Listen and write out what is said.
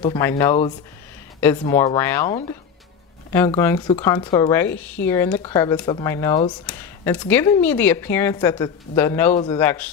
Of my nose is more round. I'm going to contour right here in the crevice of my nose. It's giving me the appearance that the nose is actually